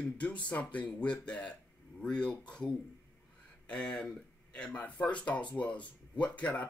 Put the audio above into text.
Do something with that real cool. And my first thoughts was, what can I